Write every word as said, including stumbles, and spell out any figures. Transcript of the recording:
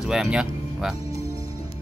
Giúp em nhé. Vâng.